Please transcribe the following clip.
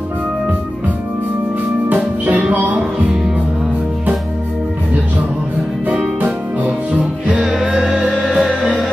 Przychodziłaś wieczorem do cukierni.